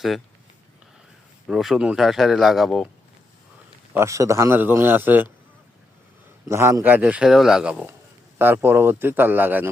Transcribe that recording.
রসুন উঠা সারে লাগাবো। পাশে ধানের জমি আছে, ধান কাটে সেরেও লাগাবো, তার পরবর্তী তার লাগানো।